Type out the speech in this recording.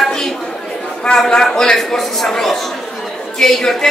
Παύλα ο Λευκός Θησαυρός. Και οι γιορτές.